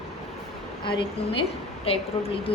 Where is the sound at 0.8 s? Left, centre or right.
Centre.